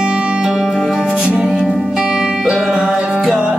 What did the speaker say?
We've changed, but I've got.